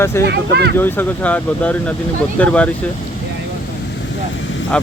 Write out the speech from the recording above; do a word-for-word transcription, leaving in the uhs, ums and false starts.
છે તો તમે જોઈ શકો છો, આ ગોદાવરી નદીની બોતેર બારી છે. આ.